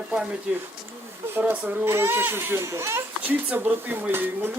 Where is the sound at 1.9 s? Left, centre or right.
Right.